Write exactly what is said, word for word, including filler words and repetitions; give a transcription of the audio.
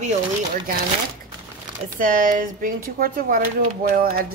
Ravioli organic. It says bring two quarts of water to a boil, add.